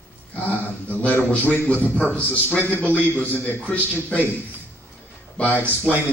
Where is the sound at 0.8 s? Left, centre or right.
Left.